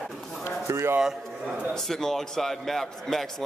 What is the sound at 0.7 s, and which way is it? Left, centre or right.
Speech, right.